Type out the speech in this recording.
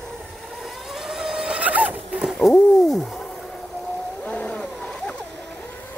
Ooh.